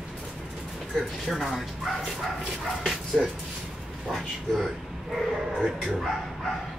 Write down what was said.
Good. Here, Molly. Sit. Watch. Good. Good girl.